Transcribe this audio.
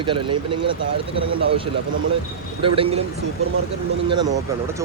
അല്ലെങ്കിൽ പിന്നെ ഇങ്ങനെ താഴത്തേക്ക് ഇറങ്ങേണ്ട ആവശ്യമില്ല. അപ്പോൾ നമ്മൾ ഇവിടെ എവിടെയെങ്കിലും സൂപ്പർ മാർക്കറ്റ് ഉണ്ടോ എന്ന് ഇങ്ങനെ നോക്കണം. ഇവിടെ.